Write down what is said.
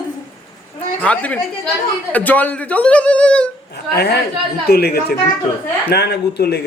হাত দিবি, জল দে, জল দে, জল দে, জল দে। হ্যাঁ, গুঁতো লেগেছে, গুঁতো। না না, গুঁতো লেগেছে।